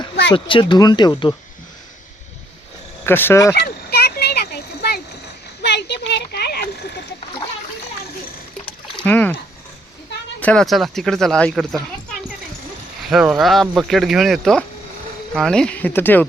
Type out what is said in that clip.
स्वच्छ धुवून ठेवतो. कसं? त्यात नाही टाकायचं, बालटी बालटी बाहेर काढ आणि कुठं तर. चला चला, तिकडे चला, आईकडे चला. हे बघा, बकेट घेऊन येतो आणि इथं ठेवतो.